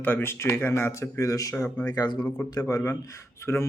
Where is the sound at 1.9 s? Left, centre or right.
Left.